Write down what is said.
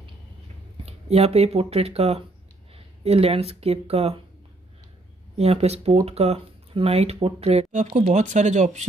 यहाँ पे पोर्ट्रेट का, ये लैंडस्केप का, यहाँ पे स्पोर्ट का, नाइट पोर्ट्रेट, आपको बहुत सारे जो ऑप्शन।